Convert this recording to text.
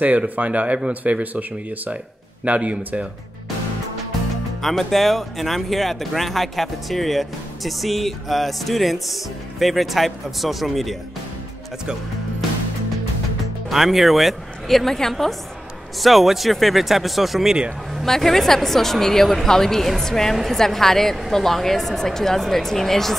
Mateo to find out everyone's favorite social media site. Now to you, Mateo. I'm Mateo, and I'm here at the Grant High Cafeteria to see students' favorite type of social media. Let's go. I'm here with Irma Campos. So, what's your favorite type of social media? My favorite type of social media would probably be Instagram because I've had it the longest since like 2013. It's just